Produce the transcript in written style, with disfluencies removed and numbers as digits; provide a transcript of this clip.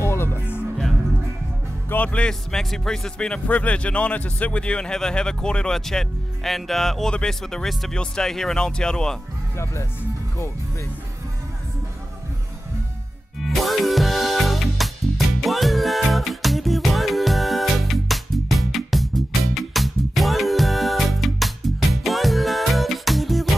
All of us. Yeah. God bless, Maxi Priest. It's been a privilege and honor to sit with you and have a kōrero, a chat, and all the best with the rest of your stay here in Aotearoa. God bless. Cool. Peace. One love, baby, one love. One love, one love, baby.